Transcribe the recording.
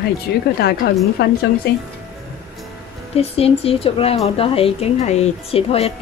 係煮佢大概5分鐘先。啲鮮枝竹呢，我都係已經係切開一。